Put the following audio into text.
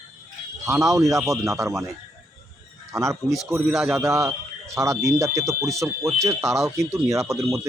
থানাও নিরাপদ না, তার মানে থানার পুলিশ কর্মীরা যারা সারা দিন রাত্রি এত পরিশ্রম করছে তারাও কিন্তু নিরাপদের মধ্যে।